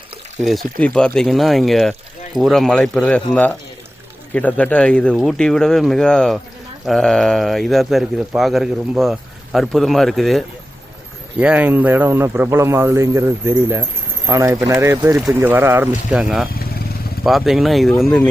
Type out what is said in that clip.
இதை சுற்றி பார்த்தீங்கன்னா இங்கே பூரா மலை பிரதேசம்தான். கிட்டத்தட்ட இது ஊட்டி விடவே மிக இதாக தான் இருக்குது. பார்க்குறதுக்கு ரொம்ப அற்புதமாக இருக்குது. ஏன் இந்த இடம் இன்னும் பிரபலமாகலைங்கிறது தெரியல. ஆனால் இப்போ நிறைய பேர் இப்போ இங்கே வர ஆரம்பிச்சிட்டாங்க. பார்த்தீங்கன்னா இது வந்து.